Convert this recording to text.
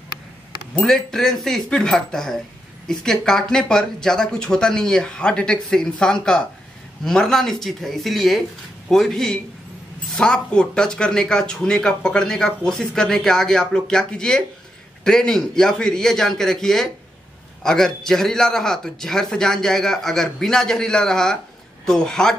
Bullet train से speed भागता है। इसके काटने पर ज़्यादा कुछ होता नहीं है, हार्ट अटैक से इंसान का मरना निश्चित है। इसीलिए कोई भी सांप को टच करने का, छूने का, पकड़ने का कोशिश करने के आगे आप लोग क्या कीजिए, ट्रेनिंग, या फिर ये जान के रखिए, अगर जहरीला रहा तो जहर से जान जाएगा, अगर बिना जहरीला रहा तो हार्ट।